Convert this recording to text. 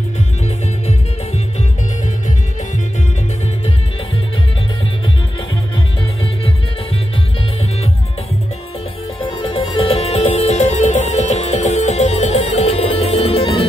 (no speech)